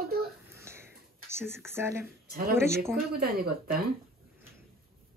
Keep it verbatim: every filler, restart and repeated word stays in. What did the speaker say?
Сейчас заказали курочку.